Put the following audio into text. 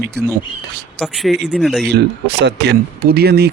ശ്രമിക്കുന്നു. പക്ഷേ ഇതിനിടയിൽ സത്യൻ പുതിയ.